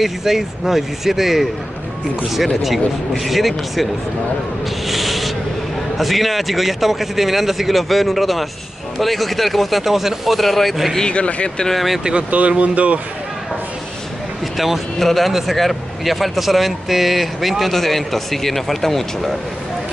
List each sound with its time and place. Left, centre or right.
0.0 s a man's voice: centre
4.8 s a sound: centre
5.9 s a man's voice: centre
11.0 s speech: left
11.7 s a man's voice: centre
12.2 s speech: right
15.0 s a man's voice: centre